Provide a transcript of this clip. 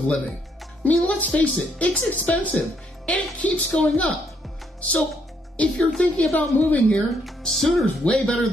Living. I mean, let's face it, it's expensive and it keeps going up. So if you're thinking about moving here, sooner's way better.